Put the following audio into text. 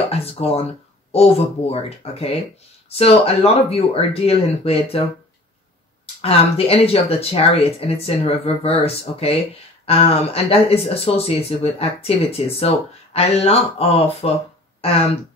Has gone overboard, okay? So a lot of you are dealing with the energy of the Chariot, and it's in reverse, okay? And that is associated with activities. So a lot of